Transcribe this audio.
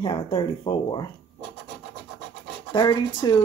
Have a 34. 32.